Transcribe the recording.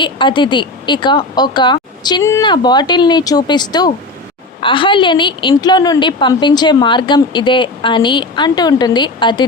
అతిథి. ఇక ఒక చిన్న బాటిల్ని చూపిస్తూ అహల్యని ఇంట్లో నుండి పంపించే మార్గం ఇదే అని అంటూ ఉంటుంది అతిథి.